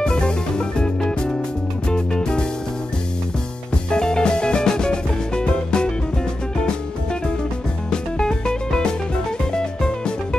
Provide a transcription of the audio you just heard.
(no speech)